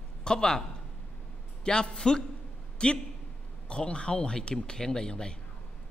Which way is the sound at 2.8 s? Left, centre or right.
Left.